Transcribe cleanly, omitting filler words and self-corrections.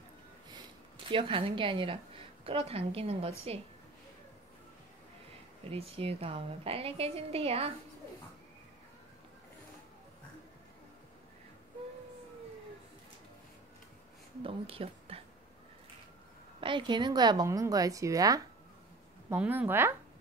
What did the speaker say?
기어가는 게 아니라 끌어당기는 거지? 우리 지우가 오면 빨래 개준대요. 너무 귀엽다. 빨리 개는 거야, 먹는 거야, 지우야? 먹는 거야?